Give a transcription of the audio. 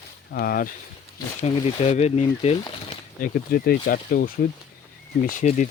আর এর সঙ্গে দিতে হবে নিম তেল। একত্রিত এই চারটে ওষুধ মিশিয়ে দিতে।